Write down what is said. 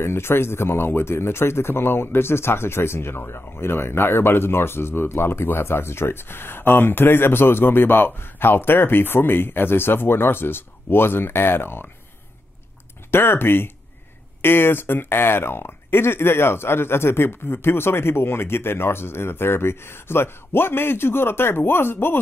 And the traits that come along with it, and the traits that come along, there's just toxic traits in general, y'all. You know what I mean? Not everybody's a narcissist, but a lot of people have toxic traits. Today's episode is going to be about how therapy, for me, as a self-aware narcissist, was an add-on. Therapy is an add-on. I tell people, so many people want to get that narcissist into therapy. It's like, what made you go to therapy? What was